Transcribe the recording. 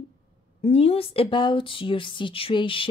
News about your situation.